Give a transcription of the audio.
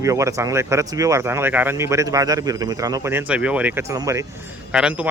व्यवहार चांगला आहे, खरंच व्यवहार चांगला आहे, कारण मी बरेच बाजार फिरतो मित्रांनो, पण यांचा व्यवहार एकच नंबर आहे, कारण तुम्हाला.